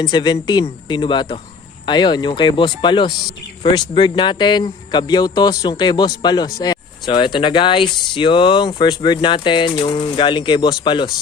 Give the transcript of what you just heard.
17. Sino ba to? Ayun, yung kay Boss Palos. First bird natin, Cabiao Tos, yung kay Boss Palos. Ayan. So, ito na guys, yung first bird natin, yung galing kay Boss Palos.